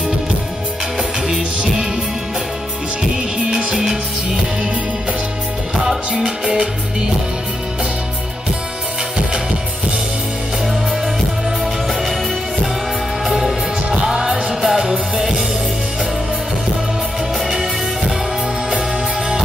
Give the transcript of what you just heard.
You see, it's easy to tease, but hard to get released. It's eyes without a face.